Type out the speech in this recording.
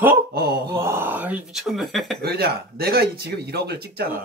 어? 와, 미쳤네. 왜냐? 내가 지금 1억을 찍잖아.